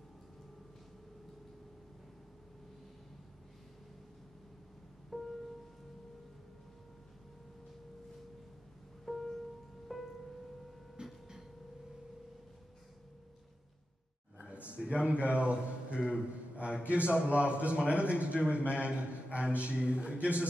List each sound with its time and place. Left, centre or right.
5.1 s music: centre
9.0 s music: centre
11.0 s a sound: right
14.8 s a sound: right
15.0 s a man's voice: right
18.6 s a man's voice: left
18.9 s a man's voice: right